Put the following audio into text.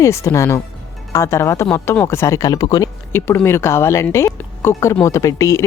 వేస్తున్నాను. ఆ తర్వాత మొత్తం ఒకసారి కలుపుకొని ఇప్పుడు మీరు కావాలంటే కుక్కర్ మూత పెట్టి